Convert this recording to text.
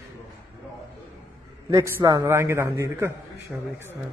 Lexuslarning rangidan deydi-ku. O'sha Lexuslar.